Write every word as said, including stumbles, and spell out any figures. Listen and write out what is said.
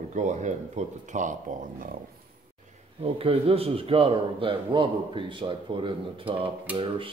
We'll go ahead and put the top on now. Okay, this has got a, that rubber piece I put in the top there.